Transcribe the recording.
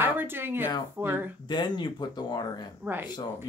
I were doing it for... Then you put the water in. Right. So.